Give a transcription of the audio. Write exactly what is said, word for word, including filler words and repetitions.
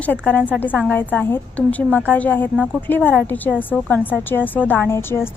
शेतकऱ्यांसाठी सांगायचं आहे, तुमची मका जी आहेत ना, कुठली व्हरायटीची असो, कणसाची असो, दाण्याची असो.